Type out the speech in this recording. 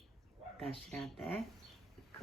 Dasz radę?